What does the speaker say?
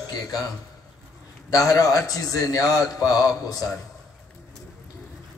شکے کن۔ دہرا ہر چیز ءِ نیاد پہ ہاک و سر۔